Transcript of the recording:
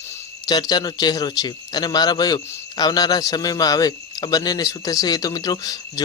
ચર્ચાનો ચહેરો છે. અને મારા ભાઈઓ, આવનારા સમયમાં હવે આ બંનેને શું થશે એ તો મિત્રો.